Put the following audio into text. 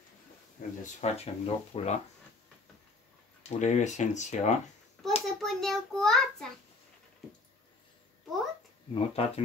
Îl desfacem dopul la uleiul esențial. Pot să pun eu cu ața? Pot? Nu, tati.